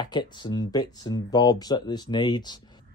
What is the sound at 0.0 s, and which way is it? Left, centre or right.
Speech, centre.